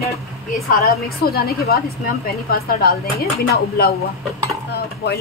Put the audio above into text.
ये सारा मिक्स हो जाने के बाद इसमें हम पेनी पास्ता डाल देंगे बिना उबला हुआ। बॉईल।